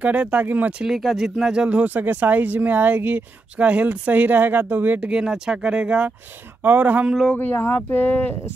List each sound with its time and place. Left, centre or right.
0.0 s speech: right
0.8 s speech: centre
1.8 s speech: right
5.1 s speech: centre
6.6 s speech: right
7.3 s speech: left